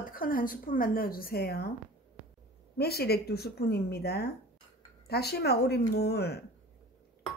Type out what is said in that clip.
큰 한 스푼만 넣어주세요. 매실액 2스푼입니다. 다시마 우린물.